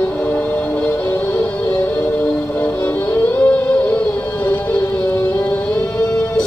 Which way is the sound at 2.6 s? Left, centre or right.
Left.